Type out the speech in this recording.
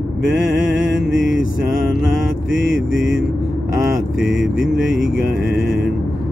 בניסן עתידין, עתידין להיגאל.